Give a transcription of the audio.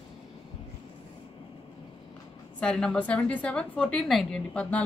Sari number 77, 1490 అండి. 14.